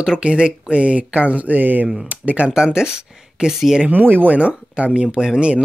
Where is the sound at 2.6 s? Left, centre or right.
Centre.